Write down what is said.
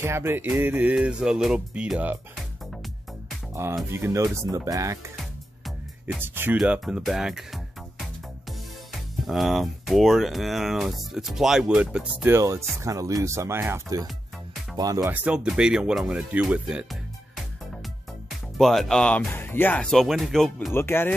cabinet, it is a little beat up. If you can notice in the back, it's chewed up in the back. Board, I don't know, it's plywood, but still, it's kind of loose. I might have to Bondo. I'm still debating on what I'm going to do with it. But yeah, so I went to go look at it.